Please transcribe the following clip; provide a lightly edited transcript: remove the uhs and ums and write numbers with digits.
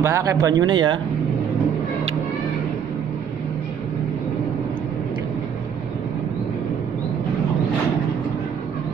Tambah akeh banyune ya.